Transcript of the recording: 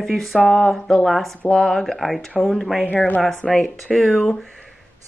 If you saw the last vlog, I toned my hair last night too.